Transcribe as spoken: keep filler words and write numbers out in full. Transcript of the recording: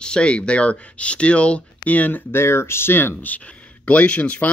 saved. They are still in their sins. Galatians five.